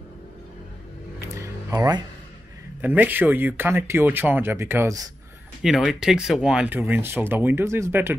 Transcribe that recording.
All right, then make sure you connect your charger, because you know it takes a while to reinstall the Windows. It's better